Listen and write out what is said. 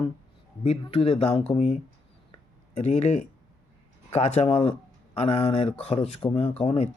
বিদ্যুতের দাম কমিয়ে, রেলে কাঁচামাল আনায়নের খরচ কমানো।